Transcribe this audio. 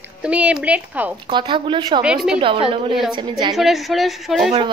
তুমি এই ব্রেড খাও। কথাগুলো সমস্ত ডবল ডবল হয়েছে, আমি জানি। সরে সরে সরে।